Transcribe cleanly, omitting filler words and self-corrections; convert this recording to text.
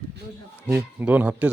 हे 2 हप्ते.